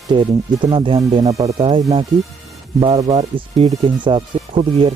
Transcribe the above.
Steering, इतना ध्यान देना पड़ता है, ना कि बार बार स्पीड के हिसाब से खुद गियर।